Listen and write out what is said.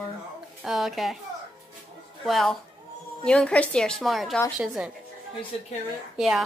Oh, okay. Well, you and Christy are smart. Josh isn't. You said carrot? Yeah.